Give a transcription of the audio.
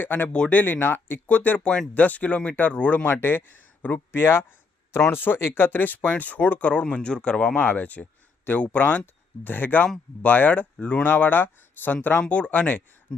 અને બોડેલીના 71.10 kilometre road માટે રૂપિયા 331.16 કરોડ મંજૂર કરવામાં આવ્યા છે. તે ઉપરાંત દહેગામ, બાયડ, લુણાવાડા, સંતરામપુર અને